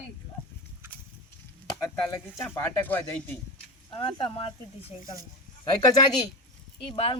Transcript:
અત્યાર લગી ચા પાટકવા જઈ હતી? હા, તો મારતી હતી સાયકલ. સાયકલ ચાજી. ઈ બાર.